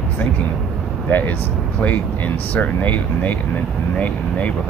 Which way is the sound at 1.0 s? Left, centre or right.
Left.